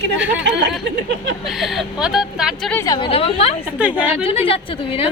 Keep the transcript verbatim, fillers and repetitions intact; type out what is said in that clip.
কিনে দেবো, খেলনা কিনে দেবো। ও তো তার জন্যই যাবে না মাম্মা, তার জন্যই যাচ্ছ তুমি না?